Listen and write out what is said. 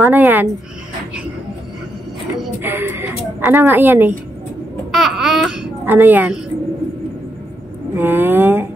Ano yan? Ano nga yan eh? Ano yan? Eh.